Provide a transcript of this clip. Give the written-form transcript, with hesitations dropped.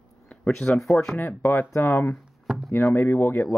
Which is unfortunate, but, you know, maybe we'll get lucky.